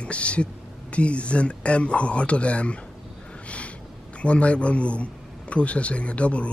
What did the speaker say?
Citizenm Rotterdam. One night, one room. Processing a double room.